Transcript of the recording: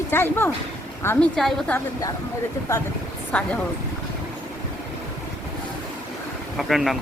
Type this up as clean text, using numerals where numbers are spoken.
চাইবো, আমি চাইবো তাদের যারা মেরেছে তাদের সাজা হোক। আপনার নাম?